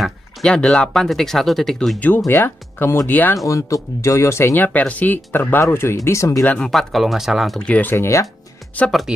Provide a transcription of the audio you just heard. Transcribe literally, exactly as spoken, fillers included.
Ya, delapan titik satu titik tujuh ya. Kemudian untuk Joyose-nya versi terbaru cuy, di sembilan empat kalau nggak salah untuk Joyose-nya ya. Seperti